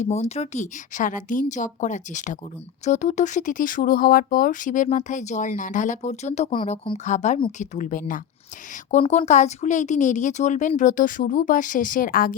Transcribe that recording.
মন্ত্রটি সারাদিন জপ করার চেষ্টা করুন। চতুর্দশী তিথি শুরু হওয়ার পর শিবের মাথায় জল না ঢালা পর্যন্ত কোনো রকম খাবার মুখে তুলবেন না। কোন কোন কাজগুলো এই দিন এড়িয়ে চলবেন? ব্রত শুরু বা শেষের আগে।